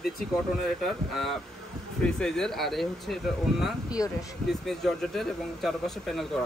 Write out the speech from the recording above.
দিচ্ছি কটনের, এটার ফ্রি সাইজের। আর এই হচ্ছে এটা ওড়না পিওরের কিসমিস জর্জেটের এবং চারপাশে প্যানেল করা।